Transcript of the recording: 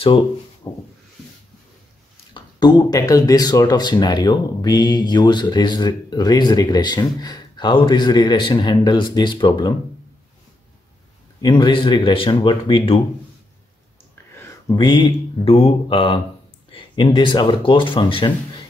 So to tackle this sort of scenario, we use ridge regression. How ridge regression handles this problem? In ridge regression, what we do in this our cost function,